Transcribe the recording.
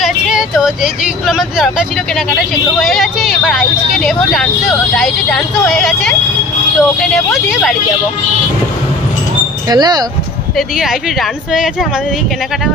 গেছে, তো যেগুলো আমাদের দরকার ছিল কেনাকাটা সেগুলো হয়ে গেছে। এবার আয়ুষকে নেবো, আয়ুষের ডান্সও হয়ে গেছে, তো ওকে নেবো দিয়ে বাড়ি যাবো। হ্যালো, তো এদিকে আয়ুষের ডান্স হয়ে গেছে, আমাদের এদিকে কেনাকাটা।